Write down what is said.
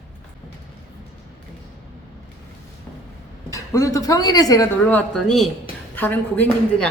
오늘 또 평일에 제가 놀러 왔더니 다른 고객님들이